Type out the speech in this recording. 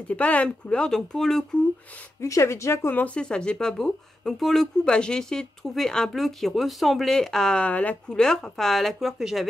C'était pas la même couleur. Donc pour le coup, vu que j'avais déjà commencé, ça faisait pas beau. Donc pour le coup, bah, j'ai essayé de trouver un bleu qui ressemblait à la couleur, enfin à la couleur que j'avais.